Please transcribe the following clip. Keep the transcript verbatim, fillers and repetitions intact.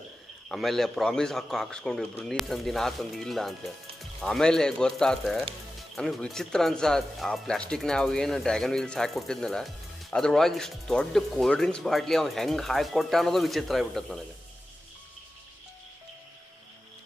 ಆಮೇಲೆ ಪ್ರಾಮಿಸ್ ಹಾಕೋ ಹಾಕ್ಸ್ಕೊಂಡು ಇಬ್ರು, ನೀ ತಂದು ನಾ ತಂದು ಇಲ್ಲ ಅಂತ. ಆಮೇಲೆ ಗೊತ್ತಾತ ನನಗೆ ವಿಚಿತ್ರ ಅನ್ಸ, ಆ ಪ್ಲಾಸ್ಟಿಕ್ನ ಅವು ಏನು ಡ್ರ್ಯಾಗನ್ ವೀಲ್ಸ್ ಹಾಕಿ ಕೊಟ್ಟಿದ್ನಲ್ಲ, ಅದ್ರೊಳಗೆ ಇಷ್ಟು ದೊಡ್ಡ cold drinks bottle ಅವ್ನು ಹೆಂಗೆ ಹಾಕಿ ಕೊಟ್ಟ ಅನ್ನೋದು ವಿಚಿತ್ರ ಆಗ್ಬಿಟ್ಟತ್ ನನಗೆ.